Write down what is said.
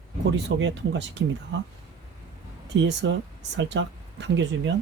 고리 속에 통과시킵니다. 뒤에서 살짝 당겨주면.